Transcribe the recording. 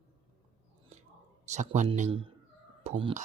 สักวันหนึ่งผม